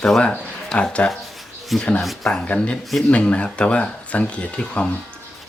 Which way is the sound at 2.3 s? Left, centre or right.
Centre.